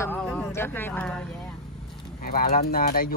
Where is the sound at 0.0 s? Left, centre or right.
Centre.